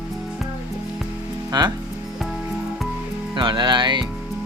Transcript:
ฮะ หนอนอะไร?